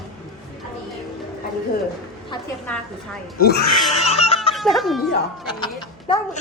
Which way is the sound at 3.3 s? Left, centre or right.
Left.